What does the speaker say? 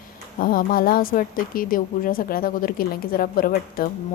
मला असं वाटतं की देवपूजा सगळ्यात अगोदर केलं की जरा बरं वाटतं.